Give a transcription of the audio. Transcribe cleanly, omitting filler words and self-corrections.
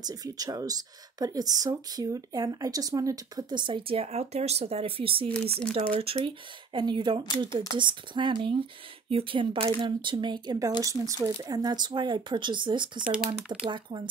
If you chose. But it's so cute, and I just wanted to put this idea out there so that if you see these in Dollar Tree and you don't do the disc planning, you can buy them to make embellishments with. And that's why I purchased this, because I wanted the black ones.